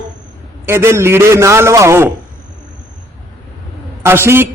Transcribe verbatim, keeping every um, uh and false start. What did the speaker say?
ایہدے لیڑے نہ لواؤ۔ اسیں۔